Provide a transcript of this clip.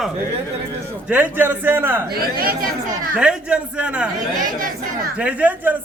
Jai Janasena, Jai Janasena, Jai Jai Janasena.